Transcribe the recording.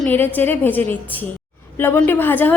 নেড়ে চেড়ে ভেজে নিচ্ছি। লবণটি ভাজা।